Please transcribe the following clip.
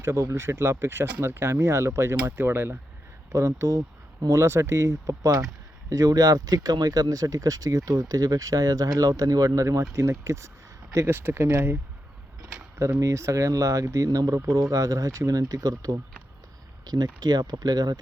बबलू शेटला अपेक्षा असणार की आम्ही आलं पाहिजे माती वाढायला, परंतु मुलासाठी पप्पा जेवढी आर्थिक कमाई करण्यासाठी कष्ट घेतो त्याच्यापेक्षा या झाड लावताना वाढणारी माती नक्कीच ते कष्ट कमी आहे. तर मी सगळ्यांना अगदी नम्रपूर्वक आग्रहाची विनंती करतो की नक्की आपापल्या घरात.